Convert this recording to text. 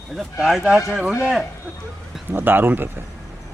এটা কায়দা আছে বুঝলে, দারুণ পেঁপে।